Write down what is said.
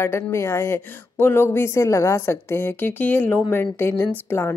Garden में आए हैं वो लोग भी इसे लगा सकते हैं, क्योंकि ये low maintenance plant.